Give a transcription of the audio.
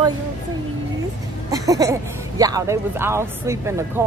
Royalties. Y'all, they was all asleep in the car.